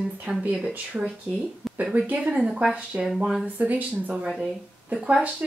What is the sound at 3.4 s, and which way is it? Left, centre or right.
Speech, right.